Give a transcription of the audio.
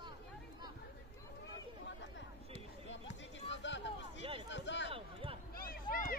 Опуститесь назад, опуститесь назад.